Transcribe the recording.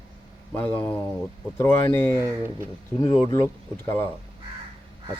మనకు ఉత్తరవాహిని తుని రోడ్లో వచ్చి కలవాలి. ఆ.